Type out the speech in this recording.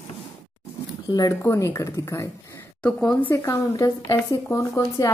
लड़कों ने कर दिखाए। तो कौन से काम है बेटा, ऐसे कौन कौन से?